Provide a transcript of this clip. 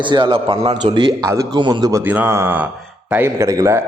மலேசியாவில் பண்ணலான்னு சொல்லி அதுக்கும் வந்து பார்த்திங்கன்னா டைம் கிடைக்கல.